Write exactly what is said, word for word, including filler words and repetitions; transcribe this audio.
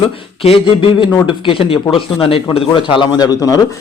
KGBV notification ఎప్పుడు వస్తుంది అనేటువంటిది కూడా చాలామంది అడుగుతున్నారు.